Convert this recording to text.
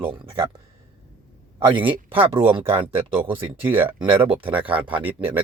ลงนะครับ เอาอย่างนี้ภาพรวมการเติบโตของสินเชื่อในระบบธนาคารพาณิชย์เนี่ยใน